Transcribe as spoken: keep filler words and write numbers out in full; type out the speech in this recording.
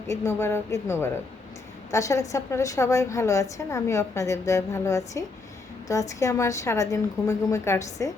ঈদ মোবারক, ঈদ মোবারক। তো আশা রাখছি আপনারা সবাই ভালো আছেন, আমিও আপনাদের দয়ায় ভালো আছি। তো আজকে আমার সারাদিন ঘুমে ঘুমে কাটছে।